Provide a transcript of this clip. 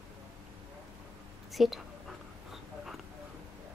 Sit.